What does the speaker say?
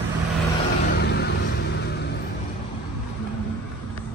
(no speech)